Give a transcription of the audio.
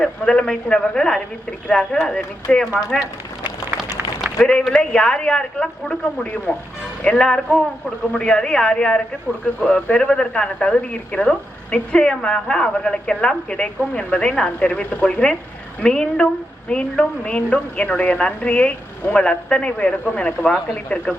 முதலமைச்சர் அவர்கள் அறிவித்திருக்கிறார்கள். அது நிச்சயமாக விரைவில் யார் யாருக்கெல்லாம் கொடுக்க முடியுமோ, எல்லாருக்கும் கொடுக்க முடியாது, யார் யாருக்கு கொடுக்க பெறுவதற்கான தகுதி இருக்கிறதோ நிச்சயமாக அவர்களுக்கெல்லாம் கிடைக்கும் என்பதை நான் தெரிவித்துக் கொள்கிறேன். மீண்டும் மீண்டும் மீண்டும் என்னுடைய நன்றியை உங்கள் அத்தனை பேருக்கும் எனக்கு வாக்களித்திருக்க.